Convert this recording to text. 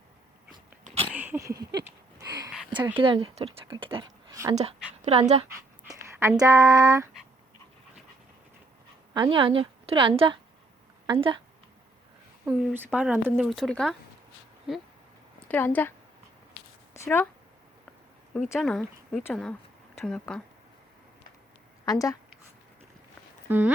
잠깐 기다려. 토리 잠깐 기다려. 앉아. 토리 앉아. 앉아. 아니야, 아니야. 토리 앉아. 앉아. 말을 안 듣네, 우리 토리가. 응? 토리 앉아. 싫어? 여기 있잖아. 여기 있잖아. 장난감. 앉아. 응?